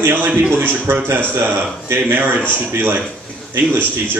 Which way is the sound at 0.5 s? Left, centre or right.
Right.